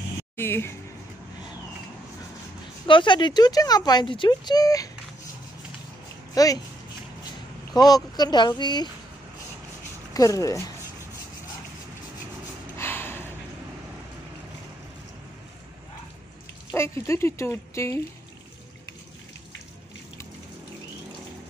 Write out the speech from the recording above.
Gak usah dicuci, ngapain dicuci? Hei, kok ke Kendal ki ger. Kayak gitu dicuci.